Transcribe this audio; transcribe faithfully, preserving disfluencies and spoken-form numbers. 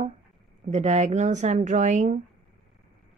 The diagonals I am drawing.